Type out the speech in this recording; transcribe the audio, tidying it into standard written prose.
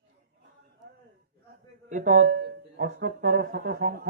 এতৎ অষ্টোত্তর শত সংখ্যক।